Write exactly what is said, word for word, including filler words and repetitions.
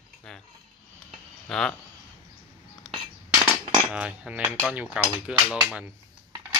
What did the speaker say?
Nè. Đó. Rồi anh em có nhu cầu thì cứ alo mình.